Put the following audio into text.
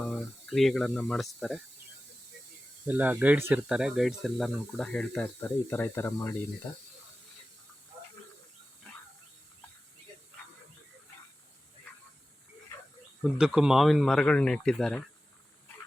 ಕ್ರಿಯೆಗಳನ್ನು ಮಾಡಿಸ್ತಾರೆ. ಎಲ್ಲ ಗೈಡ್ಸ್ ಇರ್ತಾರೆ, ಗೈಡ್ಸ್ ಎಲ್ಲನೂ ಕೂಡ ಹೇಳ್ತಾ ಇರ್ತಾರೆ ಈ ಥರ ಈ ಥರ ಮಾಡಿ ಅಂತ. ಉದ್ದಕ್ಕೂ ಮಾವಿನ ಮರಗಳನ್ನ ನೆಟ್ಟಿದ್ದಾರೆ.